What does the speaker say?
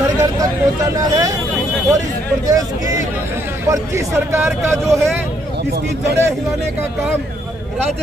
घर घर तक पहुंचाना है और इस प्रदेश की पर्ची सरकार का जो है इसकी जड़ें हिलाने का काम।